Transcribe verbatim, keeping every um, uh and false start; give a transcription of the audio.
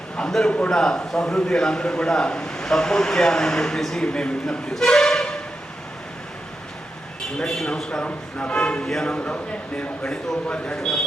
అందరూ కూడా సహృదయులందరూ కూడా సపోర్ట్ చేయాలని చెప్పేసి మేము విజ్ఞప్తి చేస్తున్నాం. అందరికీ నమస్కారం. నా పేరు విజయానందరావు. నేను గణితోపాధ్యాయుడిగా.